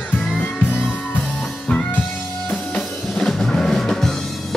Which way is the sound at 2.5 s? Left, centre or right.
Centre.